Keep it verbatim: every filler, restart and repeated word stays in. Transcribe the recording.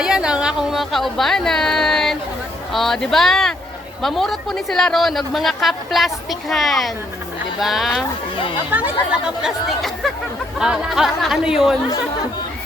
Ayan ang akong mga kaubanan. Oh, di ba? Mamurot po ni sila ron og mga kaplastikan, di ba? Bakit naka-plastic? Ah, ah, ano 'yun?